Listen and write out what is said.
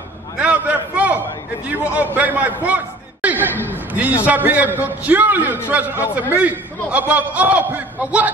Now therefore, if ye will obey my voice, ye shall be a peculiar treasure unto me above all people. A what?